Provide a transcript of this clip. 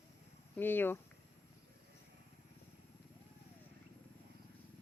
มีอยู่